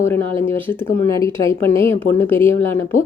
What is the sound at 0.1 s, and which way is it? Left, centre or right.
Speech, centre.